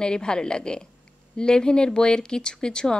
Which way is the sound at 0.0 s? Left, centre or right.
Centre.